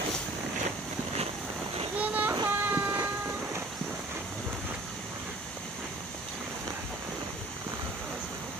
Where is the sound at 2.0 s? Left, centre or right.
Right.